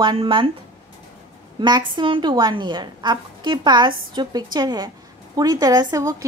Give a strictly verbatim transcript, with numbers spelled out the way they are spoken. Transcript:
One month, maximum to one year, आपके पास जो picture है पूरी तरह से वो।